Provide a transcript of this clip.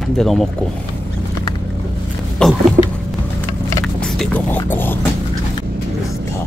한 대 넘었고, 두 대 넘었고. 스타.